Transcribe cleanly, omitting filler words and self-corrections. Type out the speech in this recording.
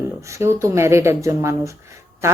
সেও তো ম্যারেড একজন মানুষ।